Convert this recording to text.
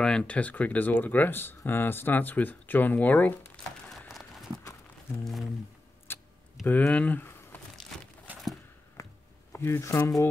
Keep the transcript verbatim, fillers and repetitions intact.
Australian Test cricketers' autographs. Uh, starts with John Worrell, um, Byrne, Hugh Trumble.